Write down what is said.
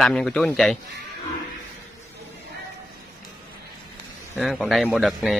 Nha cô chú anh chị. Còn đây bộ đực này.